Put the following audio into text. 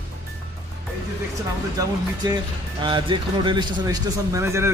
এই যে দেখছেন আমাদের যেমন নিচে যে কোনো rail station station ম্যানেজারের।